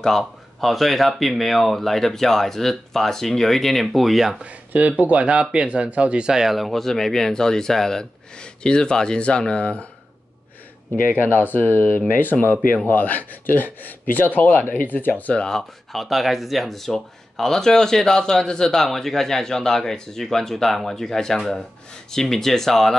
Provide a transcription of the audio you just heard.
高，好，所以它并没有来的比较矮，只是发型有一点点不一样。就是不管它变成超级赛亚人或是没变成超级赛亚人，其实发型上呢，你可以看到是没什么变化了，就是比较偷懒的一只角色了哈。好，大概是这样子说。好，那最后谢谢大家收看这次的大人玩具开箱，也希望大家可以持续关注大人玩具开箱的新品介绍啊。那。